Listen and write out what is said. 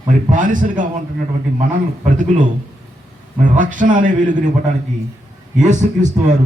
మరి బానిసలుగా ఉంటున్నటువంటి మన బ్రతుకులో మరి రక్షణ అనే వెలుగునివ్వటానికి యేసుక్రీస్తు వారు.